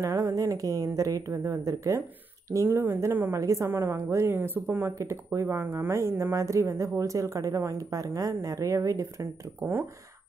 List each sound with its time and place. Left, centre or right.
0.0 s speech: right
2.5 s speech: right
3.3 s speech: right
4.9 s speech: right